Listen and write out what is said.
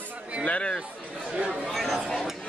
Letters.